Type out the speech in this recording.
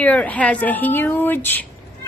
Here has a huge.